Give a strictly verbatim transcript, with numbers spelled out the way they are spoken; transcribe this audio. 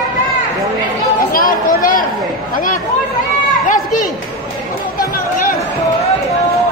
Yes, sir, cover. Angat. Yes, Gi. Yes.